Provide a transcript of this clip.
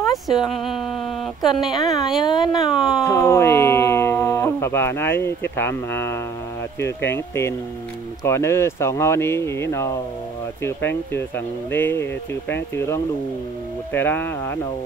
Sương ꞌcợn ꞌnị ải ơi ꞌnọ. Ôi, khảu ꞌva ải ꞌchí tham hả ꞌchư kéng tên ꞌcọ ꞌnớ song ꞌháu ꞌnị ꞌnọ, ꞌchư ꞌpéng ꞌchư săng đế, ꞌchư ꞌpéng ꞌchư ꞌluống đu ꞌtẹ đa ꞌnọ.